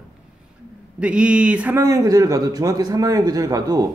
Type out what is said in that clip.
근데 이 3학년 교재를 가도, 중학교 3학년 교재를 가도